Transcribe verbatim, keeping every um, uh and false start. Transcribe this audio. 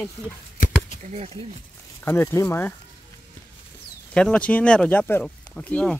Cambio de clima. Cambio de clima, eh. Quedan los chineros ya, pero aquí sí. Vamos.